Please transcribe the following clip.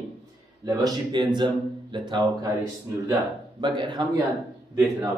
لە بەشی پێنجەم لە تاوەکاری سنووردار بەگەر هەمویان بێتە ناو.